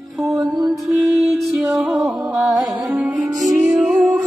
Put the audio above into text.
春天将爱。